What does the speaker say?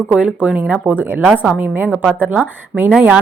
கோயிலுக்கு போனீங்கன்னா போதும், எல்லா சாமியுமே அங்கே பார்த்துடலாம். மெயினாக.